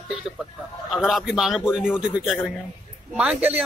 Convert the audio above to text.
के पद पर। अगर आपकी मांगें पूरी नहीं होती फिर क्या करेंगे? मांग के लिए।